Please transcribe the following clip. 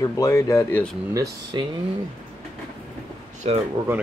Blade that is missing. So we're going